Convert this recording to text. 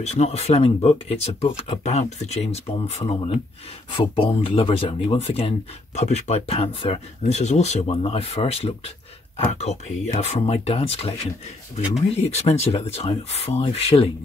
It's not a Fleming book, it's a book about the James Bond phenomenon for Bond lovers only. Once again, published by Panther. And this is also one that I first looked at a copy from my dad's collection. It was really expensive at the time, 5 shillings.